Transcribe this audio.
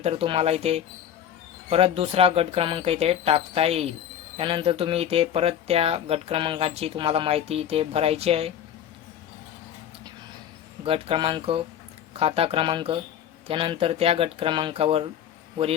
तुम्हाला इथे परत दुसरा गट क्रमांक इथे टाकता येईल. त्यानंतर तुम्ही इथे परत त्या गट क्रमांकाची तुम्हाला माहिती इथे भरायची आहे, गट क्रमांक, खाता क्रमांक. त्यानंतर त्या गट क्रमांकावर वरील.